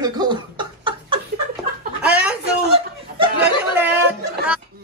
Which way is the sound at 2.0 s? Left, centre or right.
Centre.